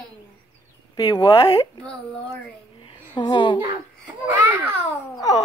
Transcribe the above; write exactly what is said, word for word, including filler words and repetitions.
Be what? Boring. Oh. Ow.